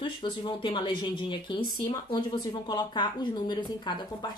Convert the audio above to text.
Vocês vão ter uma legendinha aqui em cima, onde vocês vão colocar os números em cada compartimento.